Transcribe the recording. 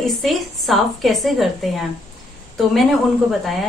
इससे साफ कैसे करते हैं। तो मैंने उनको बताया।